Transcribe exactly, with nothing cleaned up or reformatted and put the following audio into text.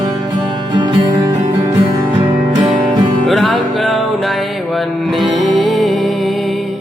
รักเราในวันนี้